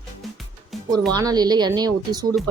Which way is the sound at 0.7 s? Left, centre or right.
Centre.